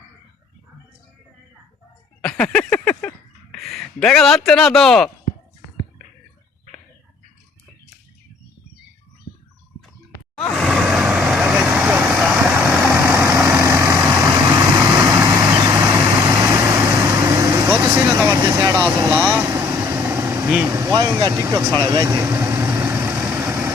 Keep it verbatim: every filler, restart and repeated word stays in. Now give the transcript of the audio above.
দেখা যাচ্ছে না তো। গত সিজন আমার যে চেহারা আসল না, হুম। ওই টিকটক ছাড়া ভাই।